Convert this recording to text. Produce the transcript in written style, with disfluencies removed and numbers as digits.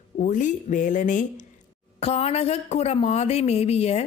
ஒளி வேலனே, கானகக்குற மாதை மேவிய.